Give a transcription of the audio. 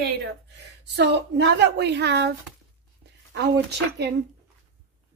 So now that we have our chicken